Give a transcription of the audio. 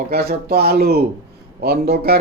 প্রকাশ অর্থ আলো, অন্ধকার।